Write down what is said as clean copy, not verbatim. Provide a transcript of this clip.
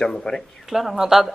Parecchio. Claro, no.